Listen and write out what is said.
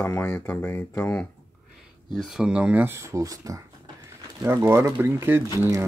Tamanho também, então isso não me assusta. E agora o brinquedinho,